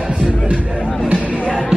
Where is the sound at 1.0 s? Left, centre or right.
Right.